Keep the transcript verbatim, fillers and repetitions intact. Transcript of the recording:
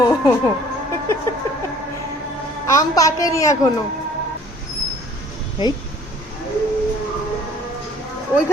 আম পাকেনি এখনো। এই। ওইখানে।